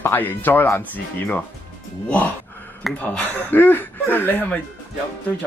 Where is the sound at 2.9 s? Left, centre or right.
Left.